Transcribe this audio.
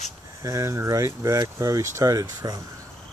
And right back where we started from.